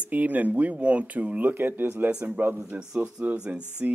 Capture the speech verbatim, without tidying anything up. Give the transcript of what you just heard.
Evening, we want to look at this lesson, brothers and sisters, and see.